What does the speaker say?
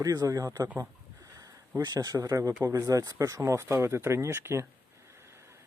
Різав його тако. Вище ще треба поврізати. Спершу мав ставити три ніжки.